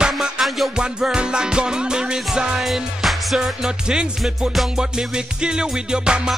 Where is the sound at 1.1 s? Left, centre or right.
Right.